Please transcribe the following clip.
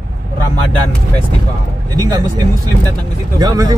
Ramadan Festival. Jadi nggak mesti Muslim datang ke situ. Nggak mesti.